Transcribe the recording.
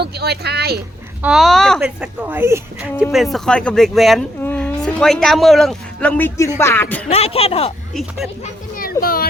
กิออยไทย อ๋อ จะเป็นสกอย จะเป็นสกอยกับเด็กแว้น สกอยจ้าเมื่อลังมีจึงบาท น่าแค่เถอะ อีแค่ บอ